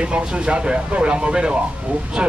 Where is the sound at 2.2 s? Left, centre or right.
Right.